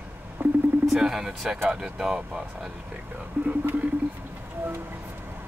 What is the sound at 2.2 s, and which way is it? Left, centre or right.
Speech, right.